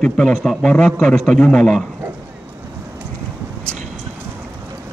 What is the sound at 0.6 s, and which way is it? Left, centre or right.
A man's voice, centre.